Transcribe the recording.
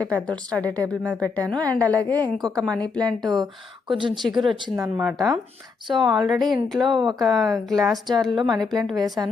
పెద్ద study table మీద పెట్టాను. అండ్ అలాగే ఇంకొక మనీ ప్లాంట్ కొంచెం చిగురు వచ్చిందనమాట. సో ఆల్రెడీ ఇంట్లో ఒక గ్లాస్ జార్లో మనీ ప్లాంట్ వేశాను.